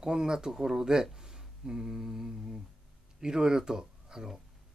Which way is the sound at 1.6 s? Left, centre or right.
Centre.